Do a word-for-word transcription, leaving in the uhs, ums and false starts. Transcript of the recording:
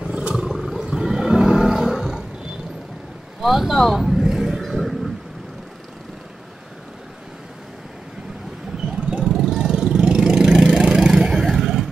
Auto.